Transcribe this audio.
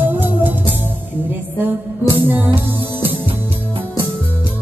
그랬었구나.